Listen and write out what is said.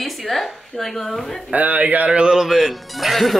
You see that? You like a little bit? I got her a little bit.